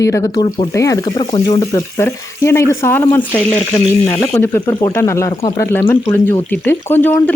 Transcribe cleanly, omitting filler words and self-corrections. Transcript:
சீரகத்தூள் போட்டேன். அதுக்கப்புறம் கொஞ்சோண்டு பெப்பர். ஏன்னா இது சாலமான் ஸ்டைலில் இருக்கிற மீன்னால கொஞ்சம் பெப்பர் போட்டால் நல்லாயிருக்கும். அப்புறம் லெமன் புழிஞ்சு ஊற்றிட்டு கொஞ்சோண்டு